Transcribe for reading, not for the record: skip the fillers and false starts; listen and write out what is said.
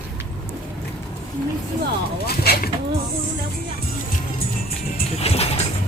ไม่เชื่อหรอว่าเออกูรู้แล้วกูอยาก